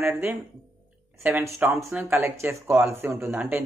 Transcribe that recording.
అనేది 7 స్టాంప్స్ని కలెక్ట్ చేసుకోవాల్సి ఉంటుంది. అంటే.